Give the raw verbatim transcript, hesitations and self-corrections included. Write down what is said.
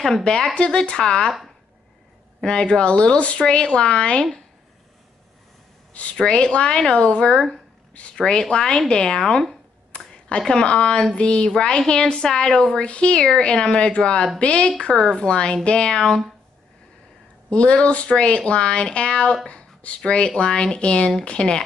Come back to the top and I draw a little straight line, straight line over, straight line down. I come on the right hand side over here and I'm gonna draw a big curved line down, little straight line out, straight line in, connect.